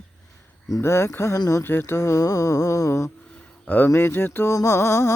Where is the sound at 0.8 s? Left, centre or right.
Left.